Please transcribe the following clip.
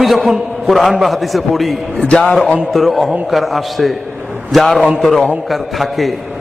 আমি যখন কোরআন বা হাদিসে পড়ি, যার অন্তরে অহংকার আসে, যার অন্তরে অহংকার থাকে,